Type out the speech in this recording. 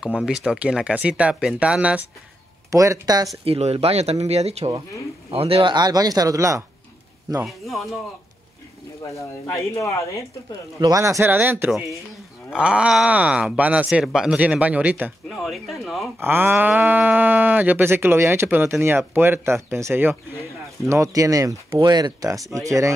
Como han visto aquí en la casita, ventanas, puertas y lo del baño también había dicho. ¿A dónde va? Ah, el baño está al otro lado. No. No, no. Ahí lo adentro, pero no. ¿Lo van a hacer adentro? Sí. Ah, van a hacer, no tienen baño ahorita. No, ahorita no. Ah, yo pensé que lo habían hecho, pero no tenía puertas, pensé yo. No tienen puertas y quieren.